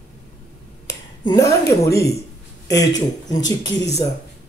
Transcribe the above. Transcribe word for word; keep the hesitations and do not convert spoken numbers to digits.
Nange muli ekyo nkikkiriza.